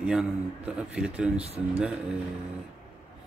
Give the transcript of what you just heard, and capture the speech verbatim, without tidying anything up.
Yanında filtrenin üstünde e,